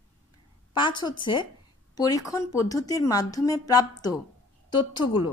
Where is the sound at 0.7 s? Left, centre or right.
Centre.